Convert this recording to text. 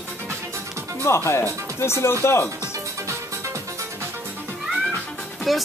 Maher, do us a little dance. Do us